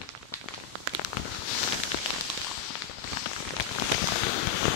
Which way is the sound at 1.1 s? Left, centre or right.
Left.